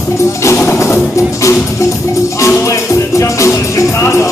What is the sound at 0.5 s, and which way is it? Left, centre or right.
Music, left.